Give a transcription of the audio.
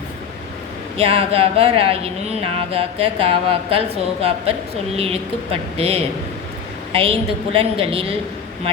யாகாவா ராயினும் நாகாக்க காவாக்கால் சோகாப்பர் சொல்லிழுக்குப் பட்டு. ஐந்து புலன்களில்.